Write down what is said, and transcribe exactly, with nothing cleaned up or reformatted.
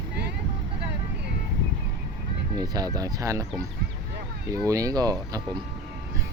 มีชาวต่างชาตินะผม วิดีโอนี้ก็นะผม